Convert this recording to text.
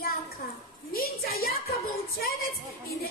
Jaka. Ninja jaka bo učenec in.